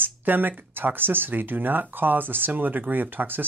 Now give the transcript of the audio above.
Systemic toxicity do not cause a similar degree of toxicity.